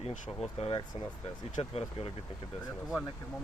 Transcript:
Інша гостра реакція на стрес. І четверо співробітників ДСНС. Рятувальники.